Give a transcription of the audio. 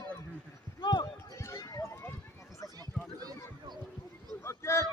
Ok.